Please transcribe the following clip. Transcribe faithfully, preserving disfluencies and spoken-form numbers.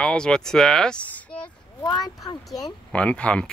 What's this? There's one pumpkin. One pumpkin.